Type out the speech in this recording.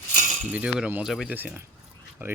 Video করে মজা পাইতেছি না। আর।